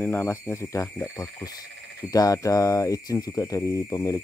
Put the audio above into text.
Ini nanasnya sudah tidak bagus. Sudah ada izin juga dari pemilik.